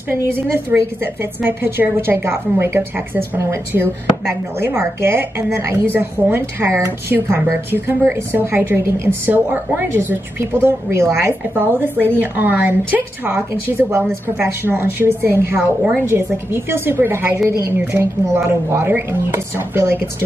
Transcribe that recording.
Been using the 3 because it fits my pitcher, which I got from Waco, Texas when I went to Magnolia Market. And then I use a whole entire cucumber. Cucumber is so hydrating, and so are oranges, which people don't realize. I follow this lady on TikTok, and she's a wellness professional, and she was saying how oranges, like if you feel super dehydrating and you're drinking a lot of water and you just don't feel like it's